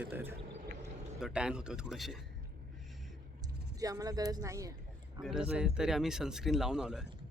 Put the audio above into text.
येत आहेत, तर टॅन होतो थोडेसे. जी आम्हाला गरज नाही आहे. गरज नाही तरी आम्ही सनस्क्रीन लावून आलो आहे.